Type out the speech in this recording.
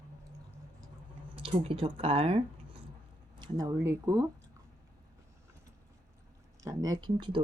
조기 젓갈 하나 올리고, 그다음에 김치도.